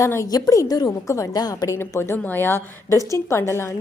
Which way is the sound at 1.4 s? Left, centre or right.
Left.